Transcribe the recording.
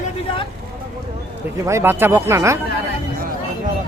দেখি ভাই, বাচ্চা বকনা না?